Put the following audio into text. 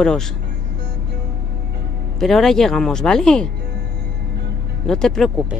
Pero ahora llegamos, ¿vale? No te preocupes.